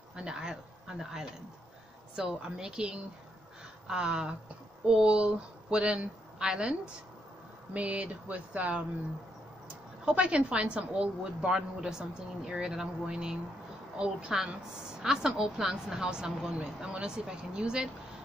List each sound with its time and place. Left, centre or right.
0.1 s a woman's voice: centre
10.0 s a woman's voice: centre